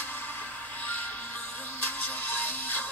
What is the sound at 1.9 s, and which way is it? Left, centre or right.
Music, left.